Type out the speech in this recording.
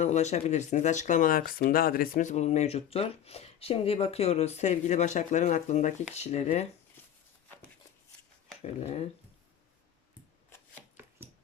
Ulaşabilirsiniz. Açıklamalar kısmında adresimiz mevcuttur. Şimdi bakıyoruz sevgili Başakların aklındaki kişileri. Şöyle.